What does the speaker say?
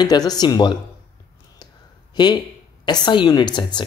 आणि त्याचं सिम्बॉल. हे SI units आहेत.